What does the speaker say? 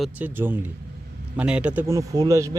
হচ্ছে জংলি, মানে এটাতে কোনো ফুল আসবে।